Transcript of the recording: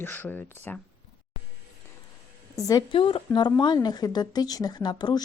Збільшуються. З епюр нормальних і дотичних напружень.